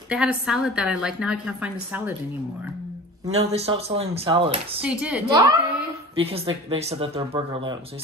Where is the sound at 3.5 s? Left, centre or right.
Centre.